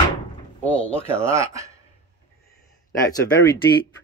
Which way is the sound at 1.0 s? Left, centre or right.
Centre.